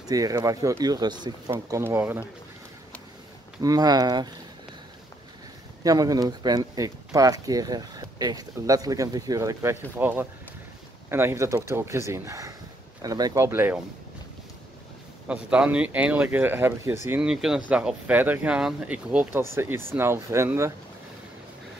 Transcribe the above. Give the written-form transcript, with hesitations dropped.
Waar je heel rustig van kon worden. Maar jammer genoeg ben ik een paar keren echt letterlijk en figuurlijk weggevallen. En dat heeft de dokter ook gezien. En daar ben ik wel blij om. Als ze dat nu eindelijk hebben gezien, nu kunnen ze daarop verder gaan. Ik hoop dat ze iets snel vinden.